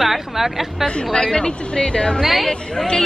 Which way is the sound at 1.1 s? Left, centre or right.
Left.